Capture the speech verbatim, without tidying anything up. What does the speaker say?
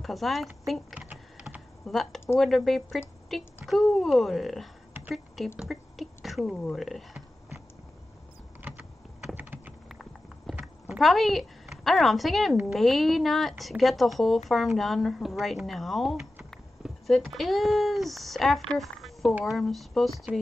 'Cause I think that would be pretty cool. Pretty, pretty cool. I'm probably, I don't know, I'm thinking I may not get the whole farm done right now. 'Cause it is after four. I'm supposed to be